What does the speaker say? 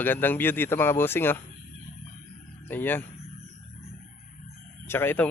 Magandang view dito mga bossing oh. Ayan. Tsaka ito.